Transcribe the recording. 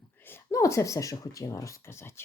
Ну, оце все, що хотіла розказати.